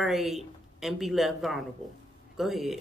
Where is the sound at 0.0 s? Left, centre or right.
Centre.